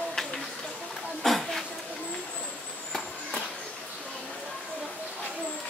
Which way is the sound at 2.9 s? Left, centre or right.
Centre.